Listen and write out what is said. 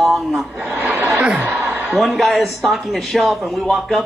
One guy is stocking a shelf, and we walk up.